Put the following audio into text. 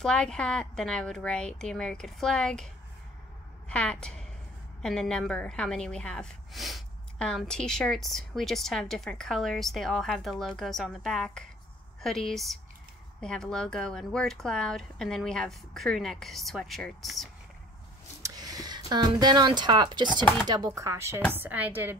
Flag hat, then I would write the American flag, hat, and the number, how many we have. T-shirts, we just have different colors. They all have the logos on the back. Hoodies, we have a logo and word cloud, and then we have crew neck sweatshirts. Then on top, just to be double cautious, I did a